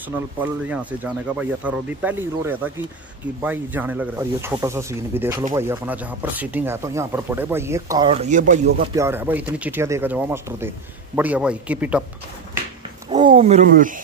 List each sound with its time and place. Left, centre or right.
0.1 s speech: centre; by 8.8 s right
8.9 s speech: centre
13.1 s speech: centre